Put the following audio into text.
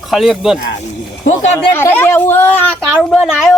ખાલી એક દોન. હું કમ્પ્લેટ કરી દેવું હે, આ કાળું ડોન આયો.